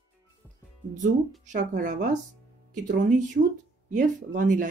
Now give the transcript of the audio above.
Ձու, շաքարավազ, կիտրոնի հյութ և վանիլայի։